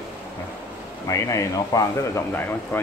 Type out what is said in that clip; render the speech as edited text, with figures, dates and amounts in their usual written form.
Máy này nó khoang rất là rộng rãi các bác.